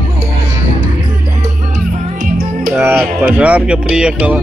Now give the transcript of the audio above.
Так, пожарка приехала.